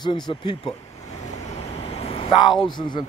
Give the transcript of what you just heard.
Thousands of people, thousands and